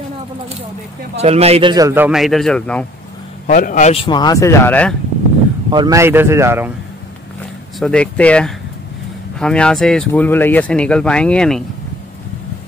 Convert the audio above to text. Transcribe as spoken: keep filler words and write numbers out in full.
चल मैं इधर चलता हूँ, मैं इधर चलता हूँ। और अर्श वहाँ से जा रहा है और मैं इधर से जा रहा हूँ। सो देखते हैं हम यहाँ से इस भूल भुलैया से निकल पाएंगे या नहीं।